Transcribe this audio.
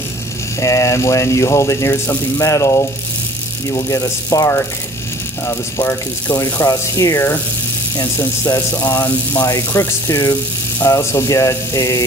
And when you hold it near something metal, you will get a spark. The spark is going across here, and since that's on my Crookes tube, I also get a